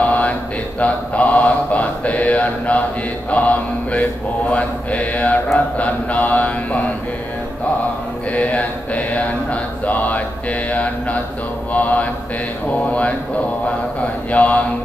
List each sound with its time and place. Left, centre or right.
0.0 s mantra: left
8.3 s mantra: left
14.3 s mantra: left